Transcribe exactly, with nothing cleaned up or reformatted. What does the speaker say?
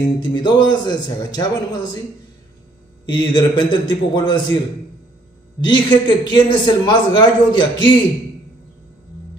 Intimidó, se, se agachaba nomás así. Y de repente el tipo vuelve a decir: dije que quién es el más gallo de aquí.